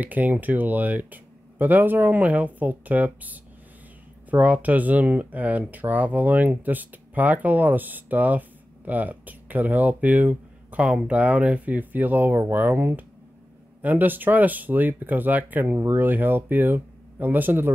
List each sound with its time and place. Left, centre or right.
0.0 s speech: right